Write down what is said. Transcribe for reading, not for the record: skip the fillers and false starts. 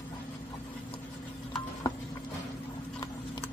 (no speech)